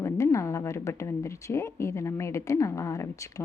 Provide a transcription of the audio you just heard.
வந்து நல்லா வறுபட்டு வந்துருச்சு. இதை நம்ம எடுத்து நல்லா ஆற வச்சுக்கலாம்.